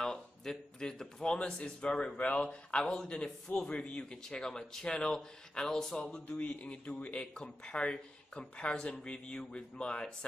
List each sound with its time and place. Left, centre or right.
0.0 s speech: centre
2.1 s speech: left
2.4 s speech: centre
6.3 s speech: left
7.3 s speech: centre